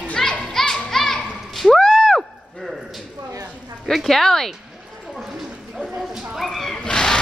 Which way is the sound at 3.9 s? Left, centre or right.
Centre.